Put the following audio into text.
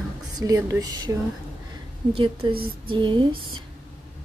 Следующую где-то здесь.